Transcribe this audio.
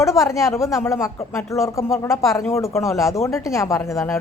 പറഞ്ഞ അറിവ് നമ്മൾ മറ്റുള്ളവർക്കും കൂടെ പറഞ്ഞു കൊടുക്കണമല്ലോ, അതുകൊണ്ടിട്ട് ഞാൻ പറഞ്ഞതാണ്.